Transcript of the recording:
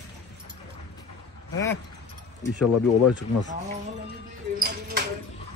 İnşallah bir olay çıkmaz.